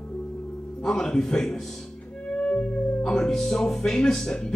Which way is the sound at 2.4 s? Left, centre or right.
Left.